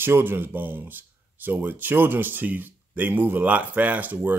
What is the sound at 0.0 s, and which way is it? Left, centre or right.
Speech, right.